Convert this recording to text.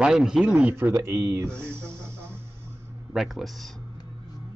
Ryan Healy for the A's. Reckless.